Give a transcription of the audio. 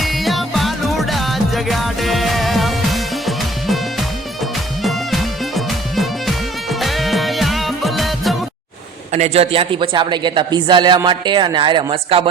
બાલુડા જગાડે. અને જો ત્યાંથી પછી આપણે ગયા હતા પીઝા લેવા માટે અને આરે મસ્કા.